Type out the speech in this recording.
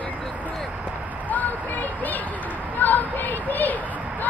Go KT! Go KT!